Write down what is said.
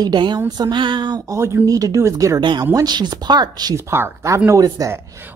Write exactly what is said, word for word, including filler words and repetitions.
Down somehow, all you need to do is get her down. Once she's parked, she's parked. I've noticed that.